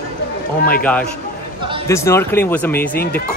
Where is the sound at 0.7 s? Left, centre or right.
Centre.